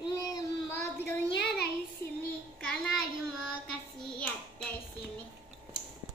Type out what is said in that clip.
Ini mobilnya dari sini karena dia mau kasih lihat dari sini.